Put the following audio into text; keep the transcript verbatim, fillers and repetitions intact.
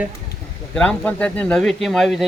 ગ્રામ પંચાયતની નવી ટીમ આવી.